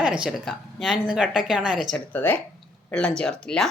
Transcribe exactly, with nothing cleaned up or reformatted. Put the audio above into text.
അരച്ചെടുക്കാം. ഞാനിന്ന് കട്ടയ്ക്കാണ് അരച്ചെടുത്തത്, വെള്ളം ചേർത്തില്ല.